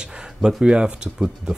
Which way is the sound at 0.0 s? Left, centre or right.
Centre.